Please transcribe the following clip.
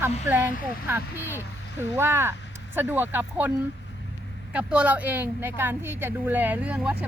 ทำแปลงปลูกผักที่ถือว่าสะดวกกับคน กับตัวเราเองในการที่จะดูแลเรื่องวัช